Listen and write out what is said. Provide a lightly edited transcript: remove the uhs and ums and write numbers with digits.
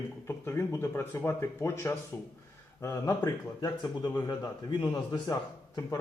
Тобто він буде працювати по часу. Наприклад, як це буде виглядати? Він у нас досяг температури.